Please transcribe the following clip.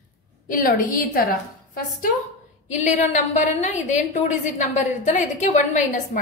ಇಲ್ಲಿ ನೋಡಿ, ಈ ತರ ಫಸ್ಟ್ ಇಲ್ಲಿರೋ ನಂಬರ್ ಅನ್ನ, ಇದೇನ್ 2 ಡಿಜಿಟ್ ನಂಬರ್ ಇರುತ್ತಲ್ಲ, ಇದಕ್ಕೆ 1 ಮೈನಸ್.